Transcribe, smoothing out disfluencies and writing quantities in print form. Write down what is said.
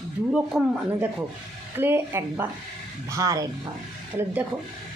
দুরকম মানে দেখো, ক্লে একবার, ভার একবার। তাহলে দেখো।